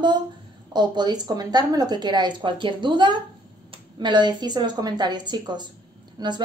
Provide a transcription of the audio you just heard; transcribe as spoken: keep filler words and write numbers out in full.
O podéis comentarme lo que queráis. Cualquier duda me lo decís en los comentarios, chicos. Nos vemos.